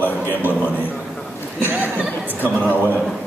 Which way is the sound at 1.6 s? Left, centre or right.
Right.